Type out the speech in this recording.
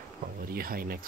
और ये high neck.